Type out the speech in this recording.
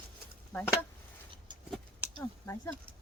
맛있어? 응, 맛있어.